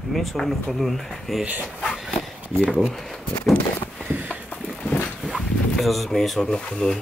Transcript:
Het minste wat ik nog kan doen is hier ook. Heb ik. Dus dat is het minste wat ik nog kan doen.